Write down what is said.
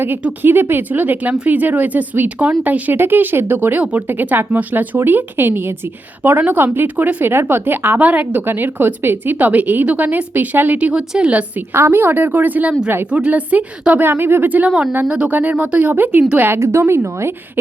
একটু খিদে পেয়েছিল, দেখলাম ফ্রিজে রয়েছে সুইট কর্ন, তাই সেটাকেই সেদ্ধ করে ওপর থেকে চাট মশলা ছড়িয়ে খেয়ে নিয়েছি। পড়ানো কমপ্লিট করে ফেরার পথে আবার এক দোকানের খোঁজ পেয়েছি, তবে এই দোকানের স্পেশালিটি হচ্ছে লস্যি। আমি অর্ডার করেছিলাম ড্রাই ফ্রুট লস্যি, তবে আমি ভেবেছিলাম অন্যান্য দোকানের মতোই হবে, কিন্তু একদমই নয়।